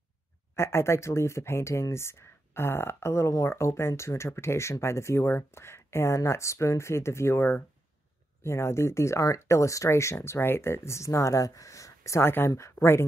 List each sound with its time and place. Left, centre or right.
0.6 s speech: left
12.7 s speech: left